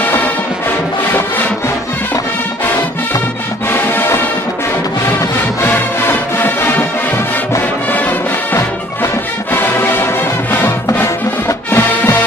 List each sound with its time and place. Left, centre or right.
0.0 s music: left
3.7 s music: left
5.6 s music: left
9.5 s music: left
11.4 s music: left